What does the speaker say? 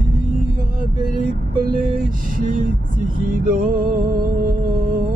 И о берег плещет тихий дождь.